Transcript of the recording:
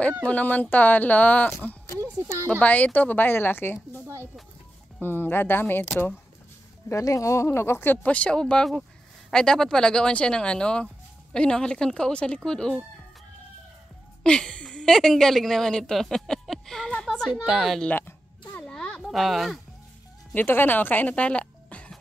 Bait mo naman, Tala. Ano si Tala? Babae ito, babae, lalaki. Babae po. Dadami ito. Galing, oh. Nag-cute pa siya, oh, bago. Ay, dapat pala gawan siya ng ano. Ay, nakalikan ka, oh, sa likod, oh. Ang galing naman ito. Tala, baba Si Tala. Tala, baba Ah. Dito ka na, oh. Kain na, Tala.